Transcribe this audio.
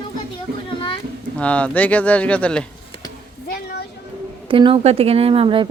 হ্যাঁ, দেখে যাস গে তাহলে। তো নৌকা থেকে নেমে আমরা।